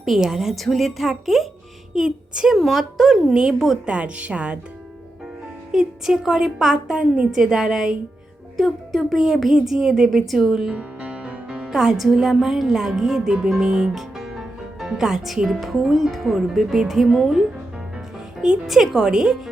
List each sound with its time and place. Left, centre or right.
0.0 s a woman's voice: centre
5.7 s a woman's voice: centre
10.7 s a woman's voice: centre